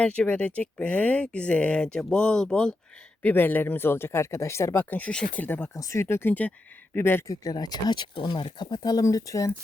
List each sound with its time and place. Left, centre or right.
0.0 s speech: centre
3.2 s speech: left
5.6 s speech: left
7.3 s speech: left